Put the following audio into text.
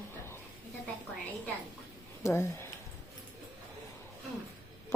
এটা প্যাক করে না, এটা আগে। হ্যাঁ।